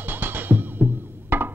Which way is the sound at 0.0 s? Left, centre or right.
Right.